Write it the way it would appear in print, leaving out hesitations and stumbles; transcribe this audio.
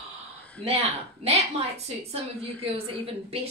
Now, that might suit some of you girls even better.